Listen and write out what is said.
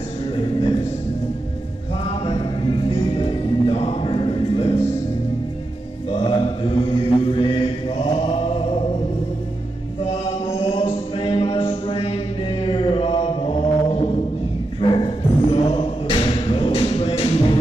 And Vixen, Comet and Cupid and Donner and Blitzen. But do you recall the most famous reindeer of all? Rudolph the Red-Nosed Reindeer.